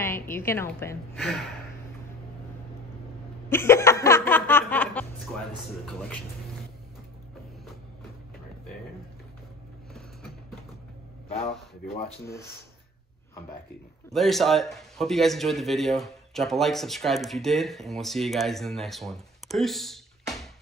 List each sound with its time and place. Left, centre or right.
0.0 s a woman's voice: centre
3.4 s laughter: centre
5.9 s speech: centre
12.3 s a woman's voice: centre
14.1 s speech: centre